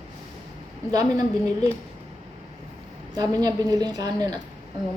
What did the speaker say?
Ang dami nang binili. Dami niya biniling kanin at ano.